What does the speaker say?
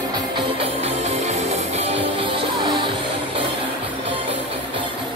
(no speech)